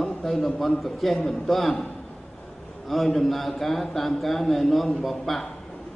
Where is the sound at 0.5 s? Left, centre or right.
Centre.